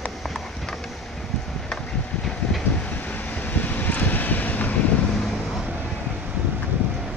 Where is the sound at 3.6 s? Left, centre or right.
Left.